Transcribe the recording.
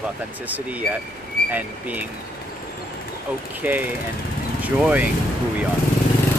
Authenticity yet, and being okay and enjoying who we are.